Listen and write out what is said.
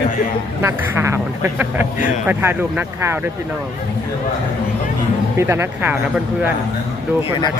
นักข่าวนะ ไปถ่ายรูปนักข่าวด้วยพี่น้อง มีแต่นักข่าวนะเพื่อนๆ ดูคนมา